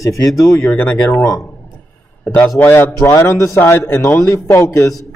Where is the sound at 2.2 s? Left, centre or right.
Centre.